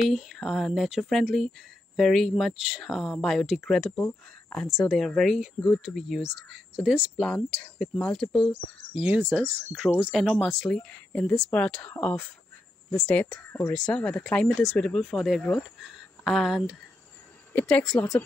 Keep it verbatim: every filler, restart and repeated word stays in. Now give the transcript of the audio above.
Uh, nature friendly, very much uh, biodegradable, and so they are very good to be used. So this plant with multiple uses grows enormously in this part of the state, Orissa, where the climate is suitable for their growth, and it takes lots of